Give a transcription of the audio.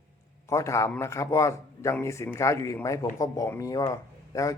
เขาถามนะครับว่ายังมีสินค้าอยู่อีกไหมผมก็บอกมีว่าแล้ว